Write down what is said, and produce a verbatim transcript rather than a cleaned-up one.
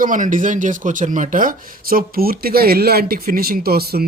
మనం డిజైన్ చేసుకోవచ్చు అనమాట. సో పూర్తిగా yellow antique finishing తో వస్తుంది.